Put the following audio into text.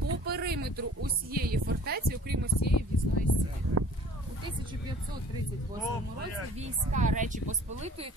По периметру усієї фортеці, окрім усієї в'їзної стіни. У 1538 році війська Речі Посполитої.